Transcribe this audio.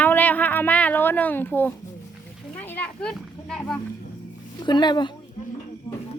เอาแล้วฮะเอามาโลหนึ่งผู้ ขึ้นมาอีกละขึ้นได้ปะ ขึ้นได้ปะ